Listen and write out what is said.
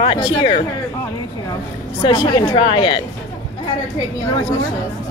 Brought cheer so she can try it. I had her create me a delicious.